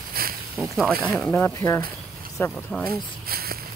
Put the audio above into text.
It's not like I haven't been up here several times.